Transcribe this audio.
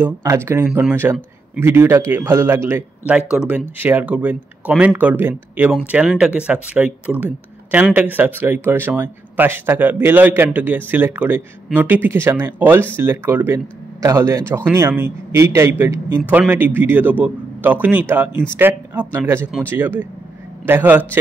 আজকের ইনফরমেশান। ভিডিওটাকে ভালো লাগলে লাইক করবেন, শেয়ার করবেন, কমেন্ট করবেন এবং চ্যানেলটাকে সাবস্ক্রাইব করবেন। চ্যানেলটাকে সাবস্ক্রাইব করার সময় পাশে থাকা বেল আইকনটাকে সিলেক্ট করে নোটিফিকেশানে অল সিলেক্ট করবেন, তাহলে যখনই আমি এই টাইপের ইনফরমেটিভ ভিডিও দেবো তখনই তা ইনস্ট্যান্ট আপনার কাছে পৌঁছে যাবে। দেখা হচ্ছে।